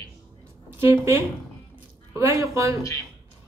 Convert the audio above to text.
Chippy? Why you call?